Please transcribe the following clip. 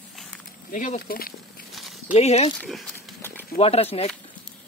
देखिए दोस्तों, यही है वाटर स्नैक।